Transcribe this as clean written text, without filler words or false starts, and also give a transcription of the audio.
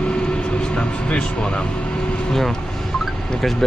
Coś tam wyszło nam. No. Jakaś.